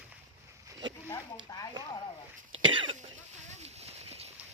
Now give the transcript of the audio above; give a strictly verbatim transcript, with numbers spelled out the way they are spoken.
ตัดมองตายบ่เราอะ